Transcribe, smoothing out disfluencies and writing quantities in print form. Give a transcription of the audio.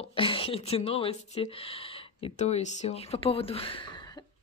Эти новости и то, и сё. По поводу.